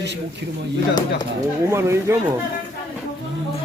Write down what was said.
25kg면 5만 원이죠 뭐.